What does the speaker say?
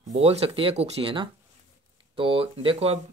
बोल सकती है कुक्षी, है ना। तो देखो अब।